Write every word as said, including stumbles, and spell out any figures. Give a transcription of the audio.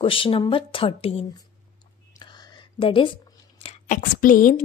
Question number thirteen, that is, explain.